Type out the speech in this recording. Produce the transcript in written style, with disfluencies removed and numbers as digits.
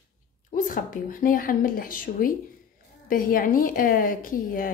وتخبيوه. هنايا حنملح شوي باه يعني كي.